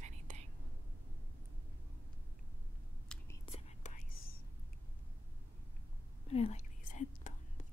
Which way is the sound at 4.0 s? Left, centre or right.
Left.